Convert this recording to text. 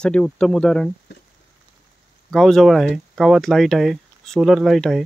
साठी उत्तम उदाहरण. गाव जवळ आहे, गावात लाईट आहे, सोलर लाईट आहे.